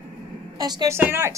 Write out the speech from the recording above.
Let's go say night.